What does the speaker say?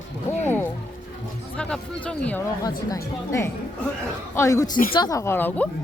오, 사과 품종이 여러 가지가 있는데, 아, 이거 진짜 사과라고?